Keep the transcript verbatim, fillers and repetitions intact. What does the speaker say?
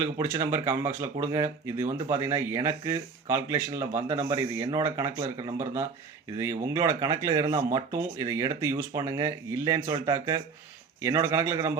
உங்களுக்கு பிடிச்ச number comment பாக்ஸில் கொடுங்க. இது வந்து பார்த்தீங்கன்னா எனக்கு கால்குலேஷனில் வந்த நம்பர். இது என்னோட கணக்கில் இருக்கிற நம்பர் தான். இது உங்களோட கணக்கில் இருந்தால் மட்டும் இதை எடுத்து யூஸ் பண்ணுங்கள். இல்லைன்னு சொல்லிட்டாக்க என்னோட கணக்கில் இருக்கிற நம்பர்.